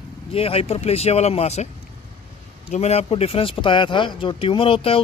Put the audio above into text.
ये हाइपरप्लेसिया वाला मास है, जो मैंने आपको डिफरेंस बताया था। जो ट्यूमर होता है।